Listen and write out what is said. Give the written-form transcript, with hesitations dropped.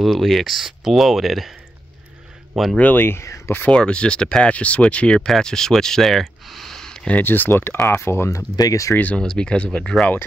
Absolutely exploded, when really before it was just a patch of switch here, patch of switch there, and it just looked awful. And the biggest reason was because of a drought.